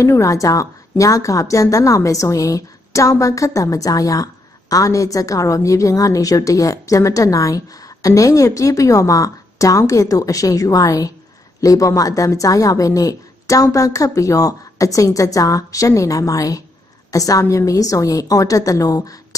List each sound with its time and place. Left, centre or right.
0.0 s a woman's voice: left